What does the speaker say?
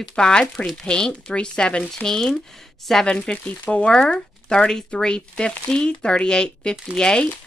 5, pretty pink, 317, 754, 33.50, 38.58.